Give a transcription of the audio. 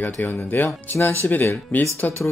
되었는데요. 지난 11일 미스터트롯.